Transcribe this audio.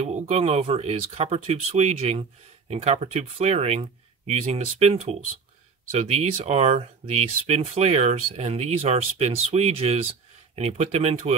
What we're going over is copper tube swaging and copper tube flaring using the spin tools. So these are the spin flares and these are spin swages, and you put them into